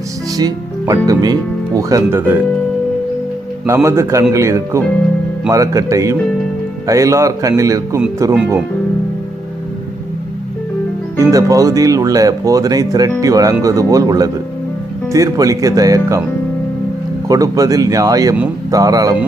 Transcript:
மட்டுமே உகந்தது. நமது கண்களில் இருக்கும் மரக்கட்டையும் அயலார் கண்ணில் இருக்கும் துரும்பும். இந்த பகுதியில் உள்ள போதனை திரட்டி வழங்குவது போல் உள்ளது. தீர்ப்பளிக்க தயக்கம், கொடுப்பதில் நியாயமும் தாராளமும்.